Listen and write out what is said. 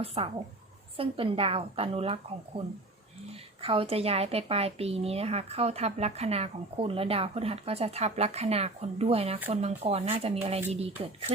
เสาร์ซึ่งเป็นดาวตนุรักษ์ของคุณ เขาจะย้ายไปปลายปีนี้นะคะ เข้าทับลัคนาของคุณ แล้วดาวพฤหัสก็จะทับลัคนาคุณด้วยนะ คนมังกรน่าจะมีอะไรดีๆเกิดขึ้น